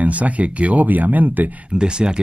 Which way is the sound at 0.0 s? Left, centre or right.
Right.